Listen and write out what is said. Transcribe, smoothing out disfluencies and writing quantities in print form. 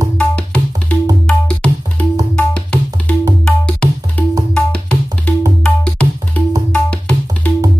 (no speech)